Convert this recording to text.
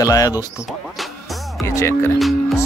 आया दोस्तों, ये चेक करें।